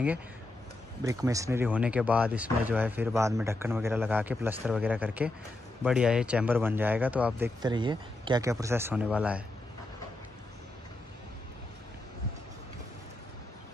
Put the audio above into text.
Brick masonry होने के बाद इसमें जो है फिर बाद में ढक्कन वगैरह लगा के प्लास्टर वगैरह करके बढ़िया ये चैम्बर बन जाएगा। तो आप देखते रहिए क्या क्या प्रोसेस होने वाला है।